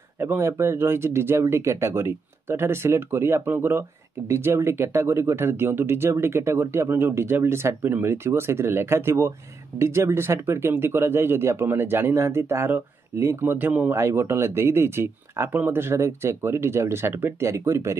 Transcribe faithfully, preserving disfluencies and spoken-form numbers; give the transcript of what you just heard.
ଏବଂ ଏବେ ରହିଛି ଡିଜାବିଲିଟି କ୍ୟାଟାଗୋରୀ। ତ ଏଠାରେ ସିଲେକ୍ଟ କରି ଆପଣଙ୍କର ଡିଜାବିଲିଟି କ୍ୟାଟାଗୋରୀକୁ ଏଠାରେ ଦିଅନ୍ତୁ। ଡିଜାବିଲିଟି କ୍ୟାଟାଗୋରୀଟି ଆପଣ ଯେଉଁ ଡିଜାବିଲିଟି ସାର୍ଟିଫିକେଟ୍ ମିଳିଥିବ, ସେଥିରେ ଲେଖାଥିବ। ଡିଜାବିଲିଟି ସାର୍ଟିଫିକେଟ୍ କେମିତି କରାଯାଏ ଯଦି ଆପଣମାନେ ଜାଣିନାହାନ୍ତି, ତାହାର ଲିଙ୍କ୍ ମଧ୍ୟ ମୁଁ ଆଇ ବଟନ୍ରେ ଦେଇଦେଇଛି। ଆପଣ ମଧ୍ୟ ସେଠାରେ ଚେକ୍ କରି ଡିଜାବିଲିଟି ସାର୍ଟିଫିକେଟ୍ ତିଆରି କରିପାରିବେ।